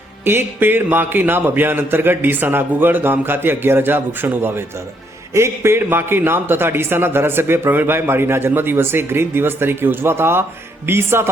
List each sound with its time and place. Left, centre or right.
0.3 s a man's voice: right